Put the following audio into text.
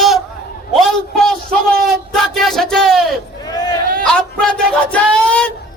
অল্প সময়ের ডাকে এসেছে। আপনারা দেখেছেন।